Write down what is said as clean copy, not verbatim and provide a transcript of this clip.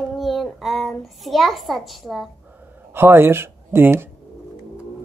Siyah saçlı. Hayır, değil.